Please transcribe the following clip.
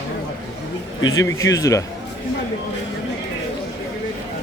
Üzüm 200 lira.